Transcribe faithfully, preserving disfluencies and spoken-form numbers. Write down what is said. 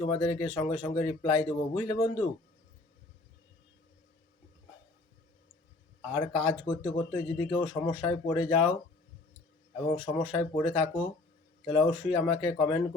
তোমাদেরকে সঙ্গে সঙ্গে রিপ্লাই দেবো, বুঝলে বন্ধু? আর কাজ করতে করতে যদি কেউ সমস্যায় পড়ে যাও এবং সমস্যায় পড়ে থাকো, তাহলে অবশ্যই আমাকে কমেন্ট।